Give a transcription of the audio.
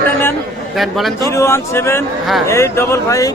নেন। দেন, বলেন তো। 017 855।